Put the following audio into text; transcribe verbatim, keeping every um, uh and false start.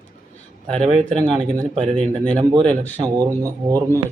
തരവഴിത്തരം കാണിക്കുന്നതിന് പരിധിയുണ്ട്. നിലമ്പൂർ ഇലക്ഷൻ ഓർമ്മ.